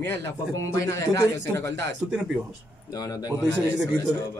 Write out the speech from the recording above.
Mierda, fue con un vaina de radio sin recordarse. ¿Tú tienes piojos? No, no tengo nada de eso, gracias, papá.